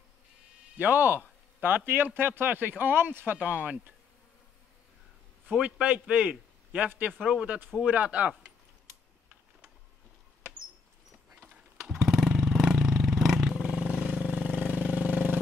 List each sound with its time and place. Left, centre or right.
0.7 s speech: right
5.5 s a man's voice: right
8.3 s a sound: centre
11.8 s motorcycle: centre
14.3 s vehicle: right